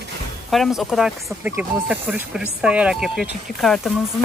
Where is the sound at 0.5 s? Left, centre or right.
Centre.